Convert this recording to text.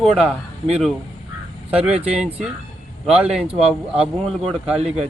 కూడా మీరు సర్వే చేయించి రాళ్ళు వేయించి ఆ భూములు కూడా ఖాళీగా.